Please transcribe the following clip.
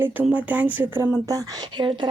ತುಂಬ thanks Vikram ಅಂತ ಹೇಳ್ತಾರೆ.